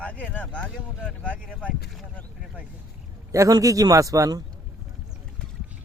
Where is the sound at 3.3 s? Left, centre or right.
Right.